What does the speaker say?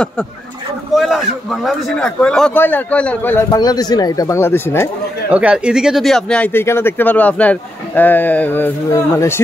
কয়লা, বাংলাদেশি না, কয়লা। ও, কয়লার, কয়লার, কয়লার, বাংলাদেশি না, এটা বাংলাদেশি নাই। ওকে, আর এদিকে যদি আপনি আইতে, এখানে দেখতে পারবো আপনার মানে।